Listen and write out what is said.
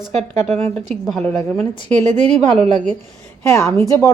কাট কাটানোটা ঠিক ভালো লাগে, মানে ছেলেদেরই ভালো লাগে। হ্যাঁ, আমি যে বড়।